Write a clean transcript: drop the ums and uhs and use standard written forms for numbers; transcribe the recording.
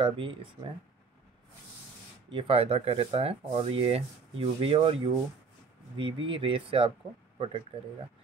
का भी इसमें ये फ़ायदा करता है और ये UV और UVB rays से आपको प्रोटेक्ट करेगा।